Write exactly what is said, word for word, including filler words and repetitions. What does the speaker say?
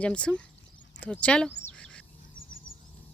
જમશું. તો ચાલો.